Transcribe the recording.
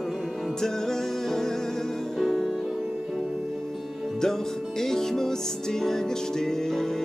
Doch ich muss dir gestehen,